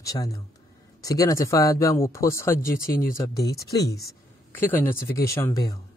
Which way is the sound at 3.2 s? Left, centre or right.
Centre.